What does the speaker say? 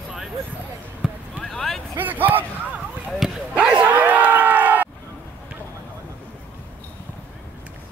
Bitte komm! Da ist er wieder!